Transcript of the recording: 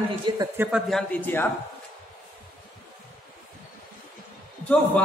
दीजिए, तथ्य पर ध्यान दीजिए आप। जो।